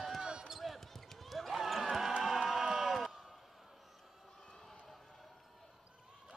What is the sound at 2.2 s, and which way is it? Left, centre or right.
Crowd, centre.